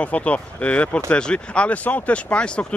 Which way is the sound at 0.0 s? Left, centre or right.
Left.